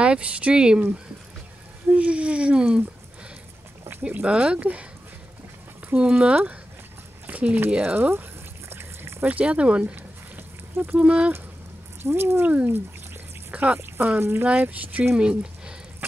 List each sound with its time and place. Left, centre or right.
0.0 s speech: centre
4.0 s speech: centre
5.9 s speech: centre
8.1 s a sound: right
9.3 s speech: centre
12.0 s speech: right
12.4 s speech: right
13.5 s a sound: right
13.7 s speech: right
14.4 s speech: right
16.0 s mechanisms: right